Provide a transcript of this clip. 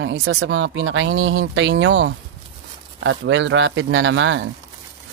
Ang isa sa mga pinakahinihintay nyo at well rapid na naman.